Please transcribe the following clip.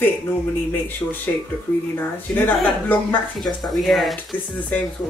Fit normally makes your shape look really nice. You know that long maxi dress that we had? This is the same sort